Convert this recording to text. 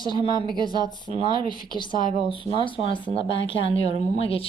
Hemen bir göz atsınlar, bir fikir sahibi olsunlar. Sonrasında ben kendi yorumuma geçeyim.